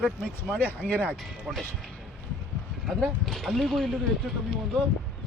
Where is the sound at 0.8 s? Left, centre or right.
Left.